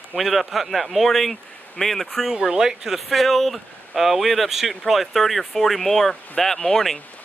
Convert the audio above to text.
We ended up hunting that morning. Me and the crew were late to the field. We ended up shooting probably 30 or 40 more that morning.